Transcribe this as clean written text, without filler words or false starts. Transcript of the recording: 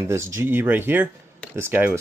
This GE right here, this guy was